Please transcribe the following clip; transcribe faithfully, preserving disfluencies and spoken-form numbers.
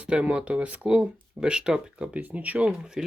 Матове скло, без штапика, без нічого.